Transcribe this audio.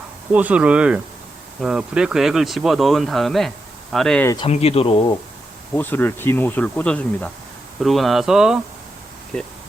호스를 브레이크 액을 집어 넣은 다음에 아래에 잠기도록 긴 호스를 꽂아줍니다. 그러고 나서 이렇게.